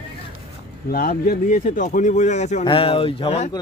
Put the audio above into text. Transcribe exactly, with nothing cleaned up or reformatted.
লাভ যে দিয়েছে তখনই বোঝা গেছে অনেক বড়। হ্যাঁ, ওই ঝবাং করে।